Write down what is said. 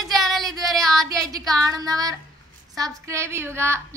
Channel ഇതുവരെ ആദ്യമായിട്ട് കാണുന്നവർ സബ്സ്ക്രൈബ് ചെയ്യുക.